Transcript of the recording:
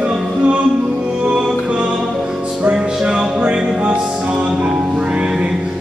Of the moorfowl, spring shall bring the sun and rain.